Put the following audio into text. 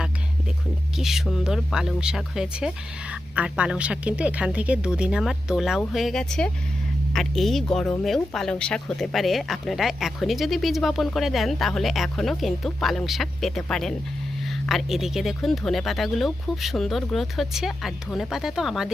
দেখুন কি সুন্দর পালং শাক হয়েছে। আর পালং শাক কিন্তু এখান থেকে দুদিন আমার তোলাও হয়ে গেছে। আর এই গরমেও পালং শাক হতে পারে। আপনারা এখনই যদি বীজ বপন করে দেন তাহলে এখনও কিন্তু পালং শাক পেতে পারেন। আর এদিকে দেখুন ধনে পাতাগুলোও খুব সুন্দর গ্রোথ হচ্ছে। আর ধনে পাতা তো আমাদের।